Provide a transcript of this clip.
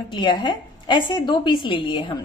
लिया है। ऐसे दो पीस ले लिए हमने।